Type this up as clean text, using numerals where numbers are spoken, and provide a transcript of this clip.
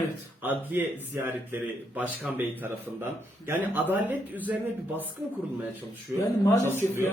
Evet. Adliye ziyaretleri Başkan Bey tarafından. Yani adalet üzerine bir baskı mı kurulmaya çalışıyor? Yani maalesef. Çalışılıyor.